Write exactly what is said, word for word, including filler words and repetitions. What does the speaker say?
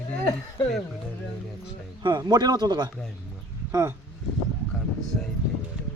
हां, मोठे नव्हतं का? हां.